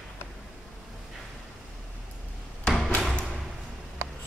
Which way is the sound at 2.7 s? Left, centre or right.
Centre.